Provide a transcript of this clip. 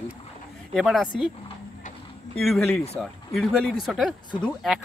এবার আসি ইরু valley resort. ইরু valley রিসর্টে শুধু এক